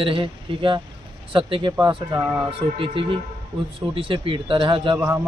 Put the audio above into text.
रहे, ठीक है। सत्ते के पास सोटी थी, उस सोटी से पीटता रहा। जब हम।